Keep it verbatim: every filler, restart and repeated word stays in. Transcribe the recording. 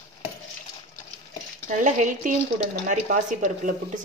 நல்ல ஹெல்த்தியும் கூட இந்த மாதிரி பாசிப்பருப்பில் புட்டு.